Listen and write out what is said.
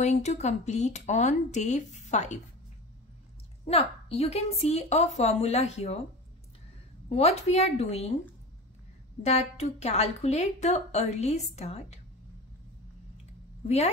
Going to complete on day 5. Now you can see a formula here. What we are doing that to calculate the early start, we are